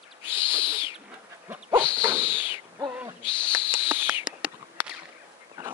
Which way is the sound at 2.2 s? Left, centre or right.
Left.